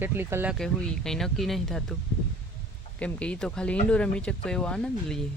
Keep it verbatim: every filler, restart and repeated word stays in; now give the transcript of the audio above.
કેટલી કલાકે હોય કંઈ નક્કી નહીં થતું, કેમ કે એ તો ખાલી ઇન્ડોરે મીચક તો એવો આનંદ લઈએ.